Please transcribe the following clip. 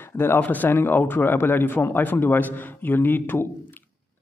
Then after signing out your Apple ID from iPhone device, you need to